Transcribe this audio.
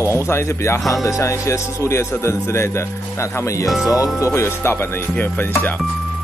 网络上一些比较夯的，像一些失速列车等等之类的，那他们有时候都会有些盗版的影片分享。